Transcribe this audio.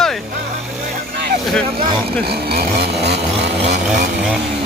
ย